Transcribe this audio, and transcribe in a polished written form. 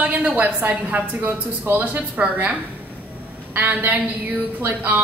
Log in the website, you have to go to Scholarships Program, and then you click on